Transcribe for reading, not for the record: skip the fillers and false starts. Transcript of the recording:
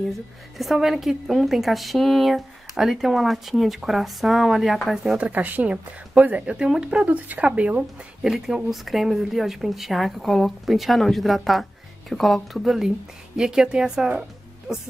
Vocês estão vendo que um tem caixinha, ali tem uma latinha de coração, ali atrás tem outra caixinha. Pois é, eu tenho muito produto de cabelo. Ele tem alguns cremes ali, ó, de pentear, que eu coloco... Pentear não, de hidratar, que eu coloco tudo ali. E aqui eu tenho essas